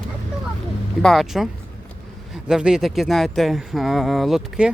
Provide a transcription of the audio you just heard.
Бачу. Завжди є такі, знаєте, лотки.